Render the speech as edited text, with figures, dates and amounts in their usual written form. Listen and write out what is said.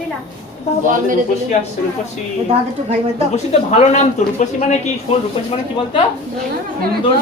রূপসী আসছে, রূপসী। রূপসী তো ভালো নাম তো। রূপসী মানে কি? শোন, রূপসী মানে কি বলতো? সুন্দর।